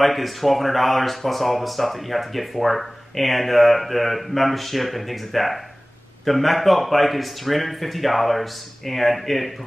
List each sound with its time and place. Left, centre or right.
0.0 s speech: centre